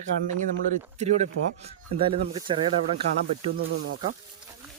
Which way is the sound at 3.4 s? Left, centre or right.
Right.